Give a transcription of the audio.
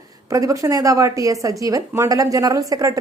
പ്രതിപക്ഷ നേതാവ് TS Sajeevan, മണ്ഡലം ജനറൽ സെക്രട്ടറി.